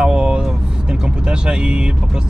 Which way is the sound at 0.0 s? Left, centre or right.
Centre.